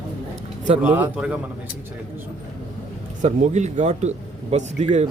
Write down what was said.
Sir, త్వరగా మనం వేసిన చర్యలు తీసుకుంటాం. సార్, మొగిలి ఘాట్ బస్సు దిగే.